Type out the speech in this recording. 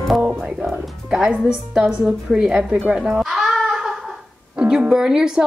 Oh my god. Guys, this does look pretty epic right now. Did you burn yourself?